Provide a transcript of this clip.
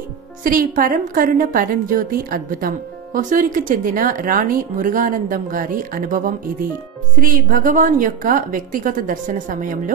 శ్రీ పరం కరుణ పరంజ్యోతి అద్భుతం. హొసూరికి చెందిన రాణి మురుగానందం గారి అనుభవం ఇది. శ్రీ భగవాన్ యొక్క వ్యక్తిగత దర్శన సమయంలో.